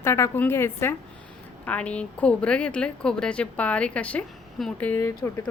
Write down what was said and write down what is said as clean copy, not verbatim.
टाकून घ्यायचं आहे आणि खोबरं घेतलं आहे, खोबऱ्याचे बारीक असे मोठे छोटे.